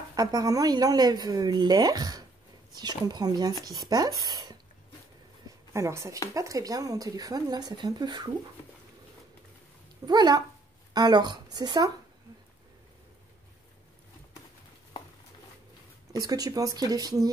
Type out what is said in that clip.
Apparemment, il enlève l'air, si je comprends bien ce qui se passe. Alors, ça filme pas très bien mon téléphone, là, ça fait un peu flou. Voilà. Alors, c'est ça? Est-ce que tu penses qu'il est fini?